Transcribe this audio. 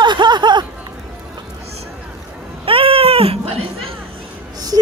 What is it?